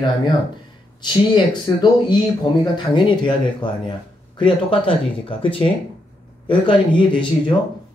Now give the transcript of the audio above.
라면 gx도 이 범위가 당연히 돼야 될 거 아니야. 그래야 똑같아지니까. 그치? 여기까지는 이해되시죠?